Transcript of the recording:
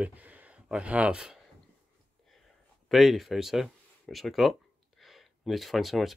I have a Bailey photo, which I got. I need to find somewhere to